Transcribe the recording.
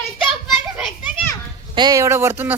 हे एवढं वरतून.